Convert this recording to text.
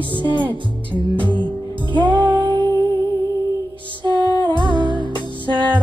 Said to me, que sera, sera.